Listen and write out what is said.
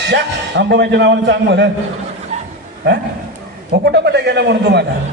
या अंबाबाईच्या नावानं चांग भलं. हा, मग कुठं कुठे गेलं म्हणून तुम्हाला?